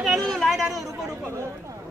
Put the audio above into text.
Light आ रही है, रुको रुको।